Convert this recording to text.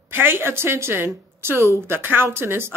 Pay attention to the countenance